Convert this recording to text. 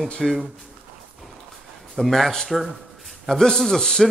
Into the master. Now this is a sitting